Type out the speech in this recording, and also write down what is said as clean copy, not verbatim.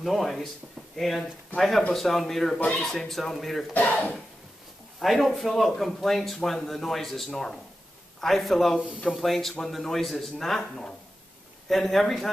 Noise, and I have a sound meter, about the same sound meter. I don't fill out complaints when the noise is normal. I fill out complaints when the noise is not normal. And every time.